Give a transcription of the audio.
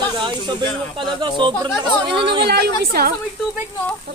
Yung sa baywalk talaga, sobrang lakas. Ano nawala yung isa? Sa may tubig, no?